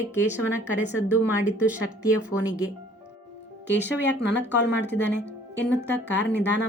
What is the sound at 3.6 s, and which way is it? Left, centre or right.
Speech, left.